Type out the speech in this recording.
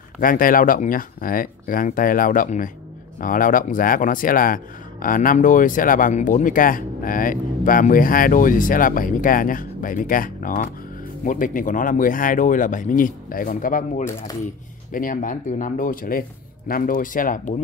Găng tay lao động nhá. Đấy, găng tay lao động này. Đó, lao động giá của nó sẽ là 5 đôi sẽ là bằng 40k. Đấy, và 12 đôi thì sẽ là 70k nhá, 70k. Đó. Một bịch này của nó là 12 đôi là 70.000. Đấy, còn các bác mua lẻ thì bên em bán từ 5 đôi trở lên. 5 đôi sẽ là 40.